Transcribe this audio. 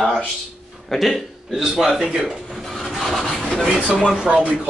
Dashed. I did? I just want to think it. I mean, someone probably called.